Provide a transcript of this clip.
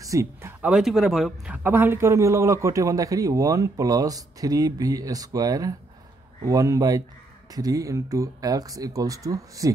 C. अब यति कुरा भयो। अब हामीले के गरौँ, यो लगभग कट्यो भन्दाखेरि 1 plus 3 v square 1 by 3 into x equals to c।